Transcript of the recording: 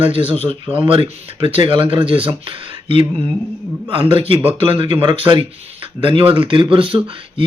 చేసాం. స్వామివారి ప్రత్యేక అలంకరణ చేసాం. ఈ అందరికీ భక్తులందరికీ మరొకసారి ధన్యవాదాలు తెలియపరుస్తూ ఈ.